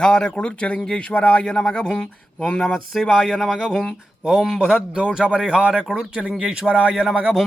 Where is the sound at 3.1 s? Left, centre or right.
Centre.